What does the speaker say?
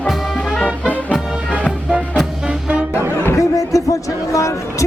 Kıymetli Foçalılar,